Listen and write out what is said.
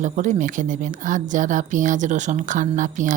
করে মেখে নেবেন। আর যারা পেঁয়াজ রসুন খান না, পেঁয়াজ।